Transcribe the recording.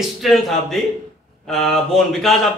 Strength of the bone because of.